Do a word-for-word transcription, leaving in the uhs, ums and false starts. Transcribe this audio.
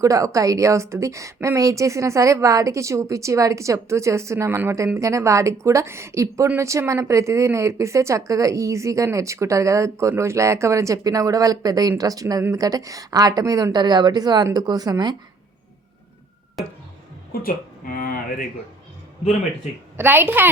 కూడా ఒక ఐడియా వస్తుంది. మేము ఏం చేసినా సరే వాడికి చూపించి వాడికి చెప్తూ చేస్తున్నాం అనమాట. ఎందుకంటే వాడికి కూడా ఇప్పటి నుంచే మనం ప్రతిదీ నేర్పిస్తే చక్కగా ఈజీగా నేర్చుకుంటారు కదా. కొన్ని రోజులు అయ్యాక మనం చెప్పినా కూడా వాళ్ళకి పెద్ద ఇంట్రెస్ట్ ఉండదు, ఎందుకంటే ఆట మీద ఉంటారు కాబట్టి. సో అందుకోసమే. కూర్చో. Very good. దూరం పెట్టి చెయ్యి. Right hand.